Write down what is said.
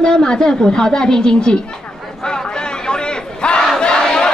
马政府讨债拼经济。抗争有理，抗争。